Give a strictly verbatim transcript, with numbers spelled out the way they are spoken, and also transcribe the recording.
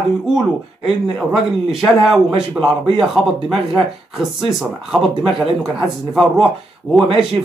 يقولوا ان الراجل اللي شالها وماشي بالعربية خبط دماغها، خصيصا خبط دماغها لأنه كان حاسس ان فيها الروح وهو ماشي.